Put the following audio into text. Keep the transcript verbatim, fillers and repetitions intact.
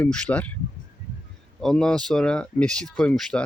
Koymuşlar. Ondan sonra mescit koymuşlar.